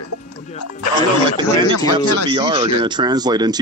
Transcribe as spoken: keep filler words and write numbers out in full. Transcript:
I don't like the handicaps of V R are going to translate into.